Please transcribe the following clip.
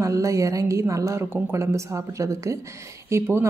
நல்லா இறங்கி நல்லாயிருக்கும் குழம்பு சாப்பிட்றதுக்கு. இப்போது.